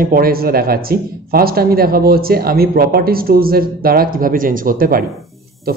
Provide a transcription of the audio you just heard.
পরে সেটা দেখাচ্ছি। ফার্স্ট আমি দেখাবো হচ্ছে আমি প্রপার্টিজ টুলসের দ্বারা কীভাবে চেঞ্জ করতে পারি। তো।